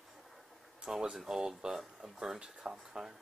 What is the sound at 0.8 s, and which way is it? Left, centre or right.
Speech, centre.